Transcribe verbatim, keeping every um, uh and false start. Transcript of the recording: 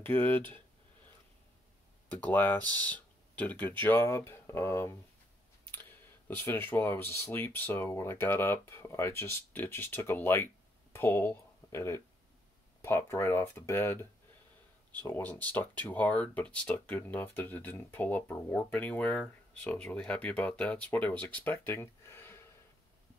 Good. The glass did a good job. Um, it was finished while I was asleep, so when I got up, I just it just took a light pull and it popped right off the bed. So it wasn't stuck too hard, but it stuck good enough that it didn't pull up or warp anywhere. So I was really happy about that. It's what I was expecting.